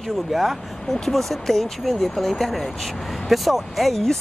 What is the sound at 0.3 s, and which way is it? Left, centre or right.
Speech, centre.